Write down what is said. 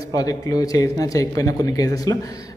ప్రాజెక్టులు చేసినా చేయకపోయినా కొన్ని కేసెస్లో.